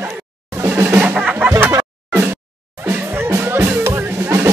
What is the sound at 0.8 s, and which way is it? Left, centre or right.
Music, right.